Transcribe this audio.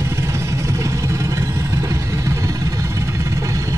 (no speech)